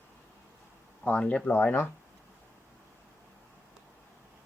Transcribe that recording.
On เรียบร้อยเนาะ